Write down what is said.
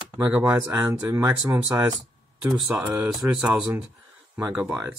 megabytes and maximum size 3000 megabytes.